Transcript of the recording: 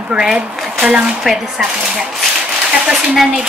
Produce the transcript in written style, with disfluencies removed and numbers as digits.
Bread. Ito lang ang pwede sa akin, guys. Tapos si Nanay.